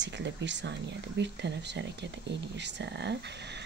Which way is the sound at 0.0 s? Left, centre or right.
Right.